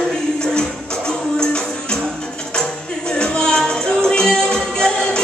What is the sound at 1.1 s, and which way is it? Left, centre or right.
Music, centre.